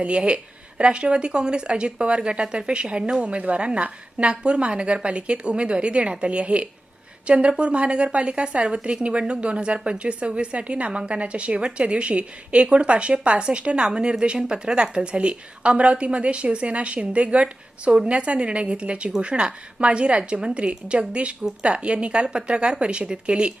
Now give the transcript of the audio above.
झाली आहे. राष्ट्रवादी काँग्रेस अजित पवार गटातर्फे 96 उमेदवारांना नागपूर महानगरपालिकेत उमेदवारी देण्यात आली आहे. चंद्रपूर महानगरपालिका सार्वत्रिक निवडणूक 2025-26 साठी नामांकनाच्या शेवटच्या दिवशी एकूण 565 नामनिर्देशन पत्र दाखल झाली. अमरावतीमध्ये शिवसेना शिंदे गट सोडण्याचा निर्णय घेतल्याची घोषणा माजी राज्यमंत्री जगदीश गुप्ता यांनी काल पत्रकार परिषदेत केली.